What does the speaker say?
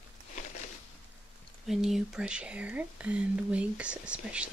When you brush hair and wigs especially.